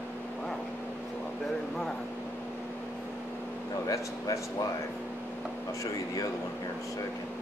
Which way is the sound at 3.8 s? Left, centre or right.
Left.